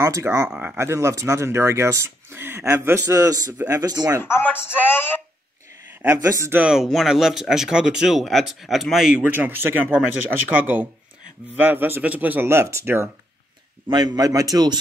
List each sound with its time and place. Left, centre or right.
0.0 s speech: right
3.2 s speech: right
4.2 s a man's voice: left
6.1 s speech: right
6.6 s speech: centre
9.3 s speech: right
12.4 s speech: right
13.9 s a man's voice: right